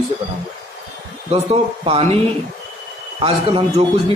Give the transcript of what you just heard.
से बना हुआ है। दोस्तों, पानी आजकल हम जो कुछ भी